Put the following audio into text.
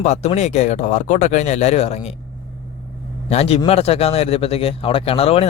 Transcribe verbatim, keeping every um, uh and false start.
പത്ത് മണിയൊക്കെ ആയി കേട്ടോ. വർക്കൗട്ടൊക്കെ കഴിഞ്ഞ് എല്ലാവരും ഇറങ്ങി. ഞാൻ ജിം അടച്ചേക്കാന്ന് കരുതിയപ്പോഴത്തേക്ക് അവിടെ കിണർ പണി.